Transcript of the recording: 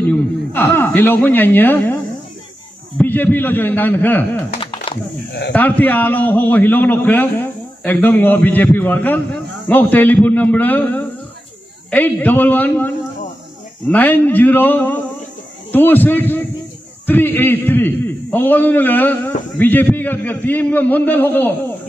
Hilo ngo nyanya BJP lo join dan ke. 30 alo hogo hilo lokke ekdom ngo BJP worker. Ngok telephone number 8119026383. Hogo nunge BJP ga team ga mondal hogo.